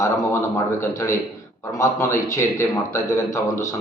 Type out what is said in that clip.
ಆರಂಭವನ್ನು ಮಾಡಬೇಕಂತೇಳಿ ಪರಮಾತ್ಮನ ಇಚ್ಛೆಯಂತೆ ಮಾಡ್ತಾ ಇದ್ದೇವೆ ಅಂತ ಒಂದು.